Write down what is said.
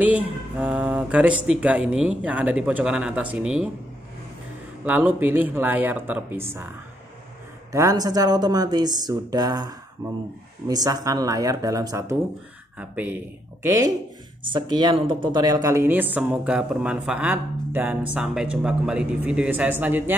Pilih garis 3 ini yang ada di pojok kanan atas ini, lalu pilih layar terpisah. Dan secara otomatis sudah memisahkan layar dalam satu HP. Oke, sekian untuk tutorial kali ini, semoga bermanfaat dan sampai jumpa kembali di video saya selanjutnya.